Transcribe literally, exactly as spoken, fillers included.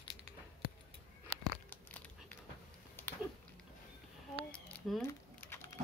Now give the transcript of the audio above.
Ừ.